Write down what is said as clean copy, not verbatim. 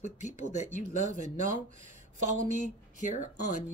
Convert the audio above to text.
With people that you love and know. Follow me here on